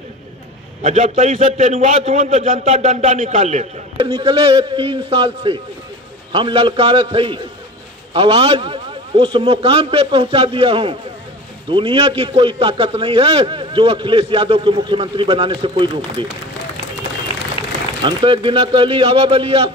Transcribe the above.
और जब तई से तेनुआत हुआ तो जनता डंडा निकाल लेते। निकले 3 साल से हम ललकारत है, आवाज उस मुकाम पे पहुंचा दिया हूं, दुनिया की कोई ताकत नहीं है जो अखिलेश यादव के मुख्यमंत्री बनाने से कोई रोक दे। हम तो एक दिन कहली आवा बलिया।